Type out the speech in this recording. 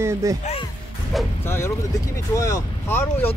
네. 자, 여러분들 느낌이 좋아요. 바로.